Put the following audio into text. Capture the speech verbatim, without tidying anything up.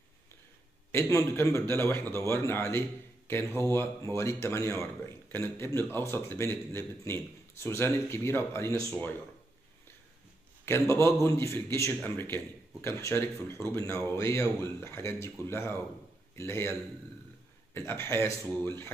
إدموند كيمبر ده لو إحنا دورنا عليه كان هو مواليد تمانية وأربعين، كان الابن الأوسط لبين الاثنين، سوزان الكبيرة وألين الصغيرة. كان باباه جندي في الجيش الأمريكاني، وكان شارك في الحروب النووية والحاجات دي كلها اللي هي الأبحاث والحاجات.